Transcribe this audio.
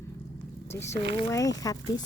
สวยๆ คัดพิ